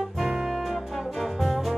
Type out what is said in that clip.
(no speech)